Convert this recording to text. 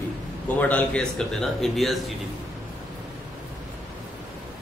Coma डाल के S कर देना, इंडियाज जीडीपी।